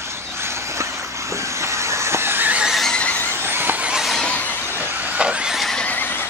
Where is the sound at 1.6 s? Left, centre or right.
Right.